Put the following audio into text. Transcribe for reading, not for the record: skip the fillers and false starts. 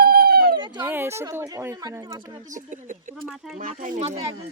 হ্যাঁ, এসে তো অনেকক্ষণ আগে উঠে গেছে। পুরো মাথায়। মাথায়।